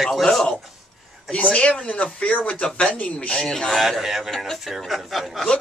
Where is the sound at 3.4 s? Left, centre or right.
Centre.